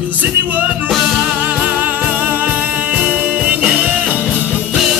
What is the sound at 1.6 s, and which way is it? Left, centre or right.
Music, right.